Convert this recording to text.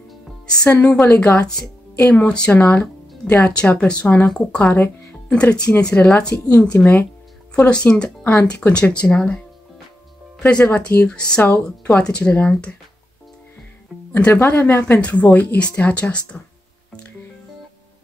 Să nu vă legați emoțional de acea persoană cu care întrețineți relații intime folosind anticoncepționale, prezervativ sau toate celelalte. Întrebarea mea pentru voi este aceasta.